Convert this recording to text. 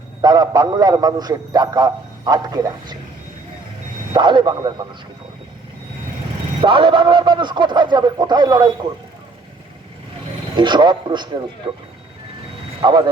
তারা বাংলার মানুষের টাকা আটকে রাখছে। তাহলে বাংলার মানুষ কি করবে? তাহলে বাংলার মানুষ কোথায় যাবে, কোথায় লড়াই করবে? এই সব প্রশ্নের উত্তর আমাদের।